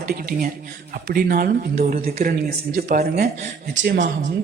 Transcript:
மாட்டிக்கிட்டீங்க அப்படின்னாலும் இந்த ஒரு திக்ரை நீங்கள் செஞ்சு பாருங்கள். நிச்சயமாக.